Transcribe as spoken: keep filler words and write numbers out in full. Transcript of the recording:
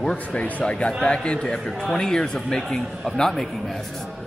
Workspace I got back into after twenty years of making, of not making masks.